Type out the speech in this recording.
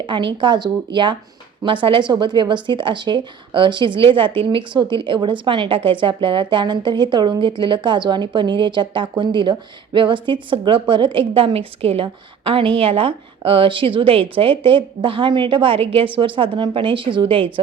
आणि काजू या मसाल्यासोबत व्यवस्थित असे शिजले जातील, मिक्स होतील एवढंच पाणी टाकायचं आहे आपल्याला. त्यानंतर हे तळून घेतलेलं काजू आणि पनीर याच्यात टाकून दिलं. व्यवस्थित सगळं परत एकदा मिक्स केलं आणि याला शिजू द्यायचं आहे. ते 10 मिनिटं बारीक गॅसवर साधारणपणे शिजू द्यायचं.